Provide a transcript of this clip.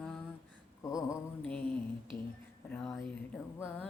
Koneti Rayudu.